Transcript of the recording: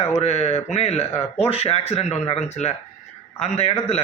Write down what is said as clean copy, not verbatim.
ஒரு புனேயில் Porsche accident வந்து நடந்துச்சுல, அந்த இடத்துல.